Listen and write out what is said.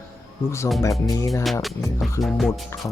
รูปทรงแบบนี้นะครับนี่ก็คือหมุดของ